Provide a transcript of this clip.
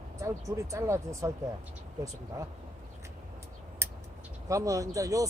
줄이 잘라진 상태 됐습니다. 그러면 이제 요.